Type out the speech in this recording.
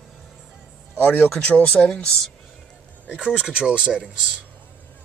Audio control settings and cruise control settings.